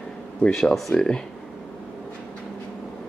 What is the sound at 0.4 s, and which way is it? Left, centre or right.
Speech, centre.